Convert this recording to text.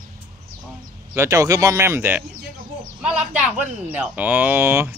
แล้วเจ้าคือมอมแมมแท้ มารับจ้างเพิ่นเดี๋ยว อ๋อ